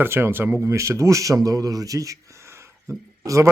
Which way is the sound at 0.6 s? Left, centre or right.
Right.